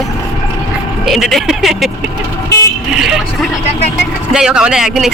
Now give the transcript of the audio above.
যাই হোক, আমাদের একদিন।